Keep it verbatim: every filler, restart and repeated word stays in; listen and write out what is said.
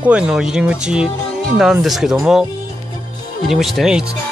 公園の入り口なんですけども、入り口ってね、いつ。